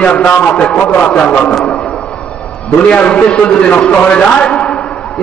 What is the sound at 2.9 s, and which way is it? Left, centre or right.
A man's voice, left.